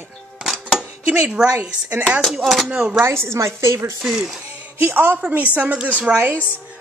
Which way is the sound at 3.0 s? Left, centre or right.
Right.